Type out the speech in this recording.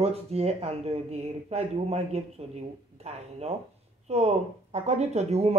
Wrote there and the reply the woman gave to the guy. So according to the woman.